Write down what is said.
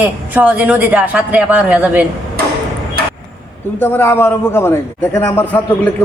সহজে নদীটা সাঁতরে পার হয়ে যাবেন। তুমি তো আমার আবারও বোকা বানাইলে। দেখেন আমার ছাত্রগুলোকে।